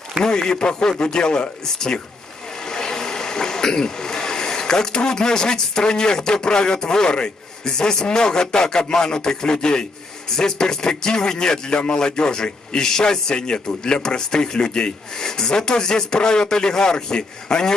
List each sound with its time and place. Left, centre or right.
0.2 s speech: centre